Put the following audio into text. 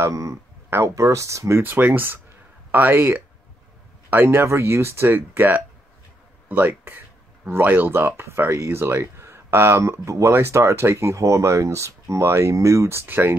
Outbursts, mood swings. I never used to get, like, riled up very easily. But when I started taking hormones, my moods changed.